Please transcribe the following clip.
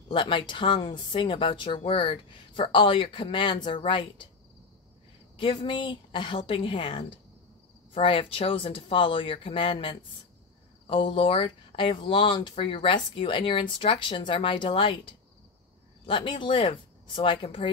Let my tongue sing about your word, for all your commands are right. Give me a helping hand, for I have chosen to follow your commandments. O Lord, I have longed for your rescue, and your instructions are my delight. Let me live so I can praise